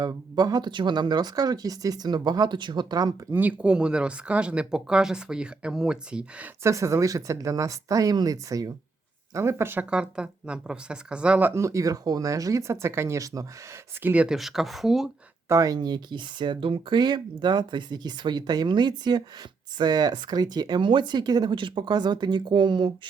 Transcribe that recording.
Багато чого нам не розкажуть, естественно, багато чого Трамп нікому не розкаже, не покаже своїх емоцій. Це все залишиться для нас таємницею. Але перша карта нам про все сказала. Ну і Верховна Жриця — це, звісно, скелети в шкафу, тайні якісь думки, да, тобто якісь свої таємниці, це скриті емоції, які ти не хочеш показувати нікому.